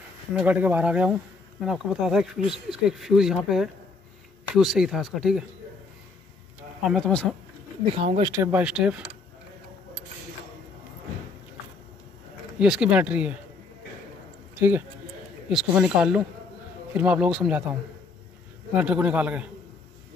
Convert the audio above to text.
मैं गाड़ी के बाहर आ गया हूँ। मैंने आपको बताया था एक फ्यूज़, इसका एक फ्यूज़ यहाँ पे है, फ्यूज़ सही था इसका, ठीक है। अब मैं तुम्हें दिखाऊंगा step by step. ये इसकी बैटरी है, ठीक है। इसको मैं निकाल लूँ, फिर मैं आप लोगों को समझाता हूँ बैटरी को निकाल के।